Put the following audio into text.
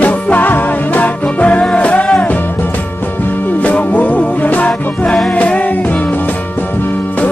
You're flying like a bird. You're moving like a flame.